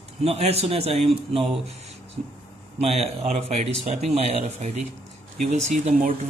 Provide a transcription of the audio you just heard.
Now as soon as I am now my RFID, swiping my RFID, you will see the motor.